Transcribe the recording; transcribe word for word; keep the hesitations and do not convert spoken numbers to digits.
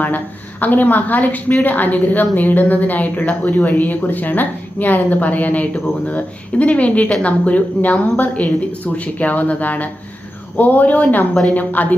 അങ്ങനെ മഹാലക്ഷ്മിയുടെ അനുഗ്രഹം നേടുന്നതിനായിട്ടുള്ള ഒരു വഴിയെക്കുറിച്ചാണ് ഞാനിന്ന് പറയാനായിട്ട് പോകുന്നത്. ഇതിനു വേണ്ടിയിട്ട് നമുക്കൊരു നമ്പർ എഴുതി സൂക്ഷിക്കാവുന്നതാണ്. ഓരോ നമ്പറിനും അതിന്.